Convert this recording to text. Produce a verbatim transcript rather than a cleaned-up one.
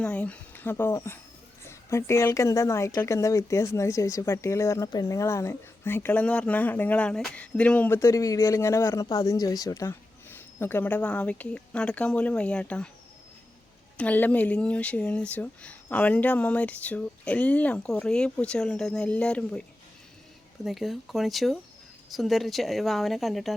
നായും. അപ്പോൾ പട്ടികൾക്ക് എന്താ നായ്ക്കൾക്ക് എന്താ വ്യത്യാസം എന്നൊക്കെ ചോദിച്ചു. പട്ടികൾ പറഞ്ഞാൽ പെണ്ണുങ്ങളാണ്, നായ്ക്കളെന്ന് പറഞ്ഞാൽ ആണുങ്ങളാണ്. ഇതിന് മുമ്പത്തെ ഒരു വീഡിയോയിൽ ഇങ്ങനെ പറഞ്ഞപ്പോൾ അതും ചോദിച്ചു കേട്ടോ. നോക്ക്, നമ്മുടെ വാവയ്ക്ക് നടക്കാൻ പോലും വയ്യാട്ടാ. നല്ല മെലിഞ്ഞു, ക്ഷീണിച്ചു. അവന്റെ അമ്മ മരിച്ചു. എല്ലാം കുറേ പൂച്ചകളുണ്ടായിരുന്നു, എല്ലാവരും പോയി. അപ്പോൾ നോക്ക്, കൊണിച്ചു സുന്ദരി വാവനെ കണ്ടിട്ടാണ്.